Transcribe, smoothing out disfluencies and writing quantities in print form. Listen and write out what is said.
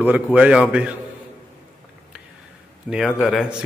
Work हुआ है यहाँ पे, नया घर है।